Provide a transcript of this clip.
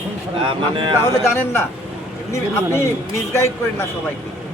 মানে তাহলে জানেন না, আপনি মিসগাইড করেন না সবাইকে।